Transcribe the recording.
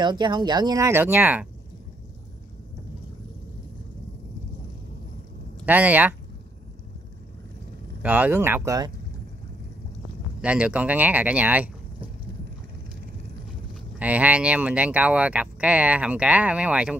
Được chứ không giỡn với nó được nha. Lên đây vậy? Rồi rướng nọc rồi. Lên được con cá ngát rồi cả nhà ơi. Thì hai anh em mình đang câu cặp cái hầm cá mấy ngoài sông.